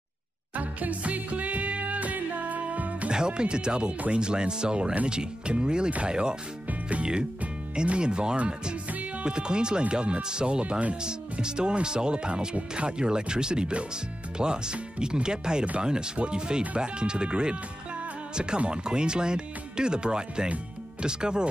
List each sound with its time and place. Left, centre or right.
0.6 s music: right
3.1 s speech: right
7.7 s speech: right